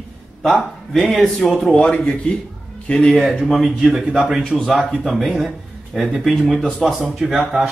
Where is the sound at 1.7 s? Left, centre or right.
Centre.